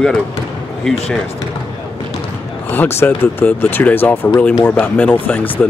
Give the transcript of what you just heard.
We got a huge chance to. Hugg said that the 2 days off are really more about mental things than